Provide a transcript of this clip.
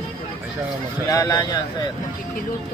Ay, siya nga Kilala niyan, sir. Kikiluto.